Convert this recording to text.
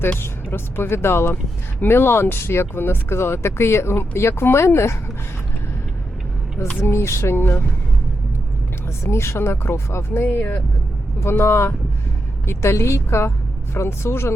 Теж розповідала. Меланж, як вона сказала, такий, як в мене, змішана кров. А в неї вона італійка, француженка.